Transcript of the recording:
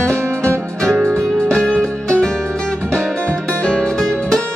(no speech)